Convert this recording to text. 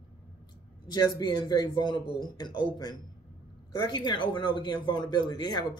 Just being very vulnerable and open. Because I keep hearing over and over again, vulnerability. They have a